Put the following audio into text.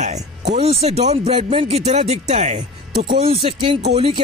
कोई उसे don Bradman की तरह दिखता है तो कोई उसे किंग कोहली के।